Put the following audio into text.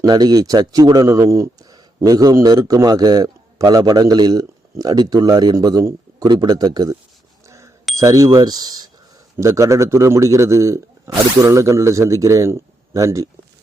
நடிகை சச்சியுடனும் மிகவும் நெருக்கமாக பல படங்களில் நடித்துள்ளார் என்பதும் குறிப்பிடத்தக்கது. சரிவர்ஸ், இந்த கட்டடத்துடன் முடிகிறது. அடுத்த ஒரு நல்ல கண்டத்தை சந்திக்கிறேன். நன்றி.